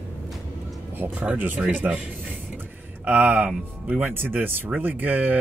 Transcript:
The whole car just raised up. We went to this really good